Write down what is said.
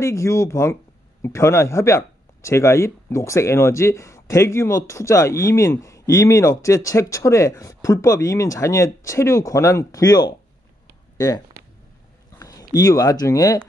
기후 변화 협약 재가입, 녹색 에너지, 대규모 투자, 이민 억제책 철회, 불법 이민 자녀 체류 권한 부여. 예. 이 와중에